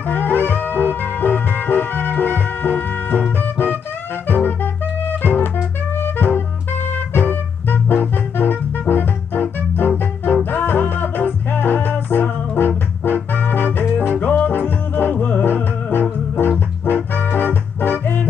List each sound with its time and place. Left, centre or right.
0.0 s music: left
15.4 s music: left